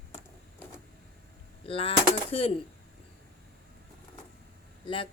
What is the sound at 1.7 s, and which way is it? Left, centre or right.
Speech, left.